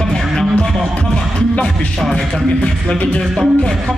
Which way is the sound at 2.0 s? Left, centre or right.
Centre.